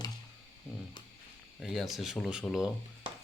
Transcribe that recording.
এই আছে 16 16।